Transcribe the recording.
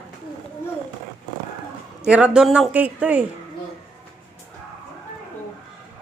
Tira doon ng cake to eh.